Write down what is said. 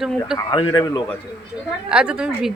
মুখটা আর্মি টাইপের লোক আছে। আচ্ছা তুমি।